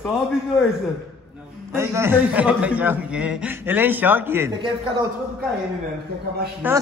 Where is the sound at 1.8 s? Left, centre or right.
Centre.